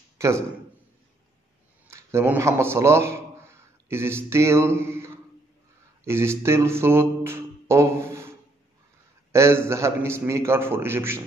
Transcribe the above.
كذا. زي ما بقول محمد صلاح is still thought of as the happiness maker for Egyptians.